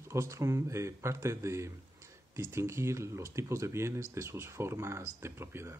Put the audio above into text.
Ostrom parte de distinguir los tipos de bienes de sus formas de propiedad.